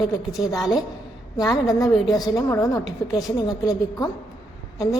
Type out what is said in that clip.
Click ചെയ്താൽ ഞാനിടുന്ന വീഡിയോസിന്റെ മുഴുവൻ നോട്ടിഫിക്കേഷൻ നിങ്ങൾക്ക് ലഭിക്കും. എന്തെങ്കിലും.